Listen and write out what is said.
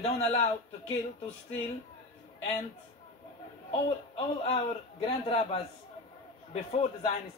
Don't allow to kill, to steal, and all our grand rabbis before the Zionist.